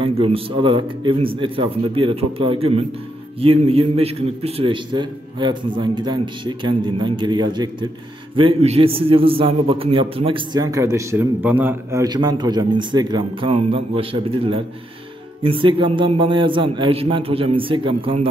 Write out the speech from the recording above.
Görüntüsü alarak evinizin etrafında bir yere toprağa gömün. 20-25 günlük bir süreçte hayatınızdan giden kişi kendiliğinden geri gelecektir. Ve ücretsiz yıldızname bakımı yaptırmak isteyen kardeşlerim bana Ercüment Hocam Instagram kanalımdan ulaşabilirler. Instagram'dan bana yazan Ercüment Hocam Instagram kanalından